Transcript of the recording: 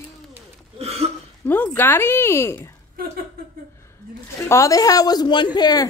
Move, Gotti. All they had was one pair.